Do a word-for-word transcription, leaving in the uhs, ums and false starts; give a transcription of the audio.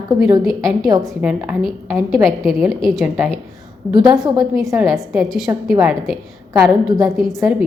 विरोधी अँटीऑक्सिडंट आणि antibacterial agent आहे. दुधासोबत मिसळल्यास त्याची शक्ती वाढते, कारण दुधातील चरबी.